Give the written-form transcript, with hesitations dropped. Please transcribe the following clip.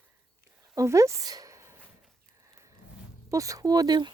Овес посходив.